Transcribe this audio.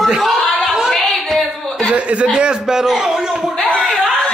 It's a dance battle.